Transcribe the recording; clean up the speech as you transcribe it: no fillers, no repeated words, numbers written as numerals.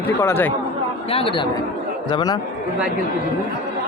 বিক্রি করা যায়? কেন যাবে? যাবে না?